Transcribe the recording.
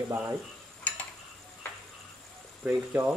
បាយ ប្រេងខ្យង។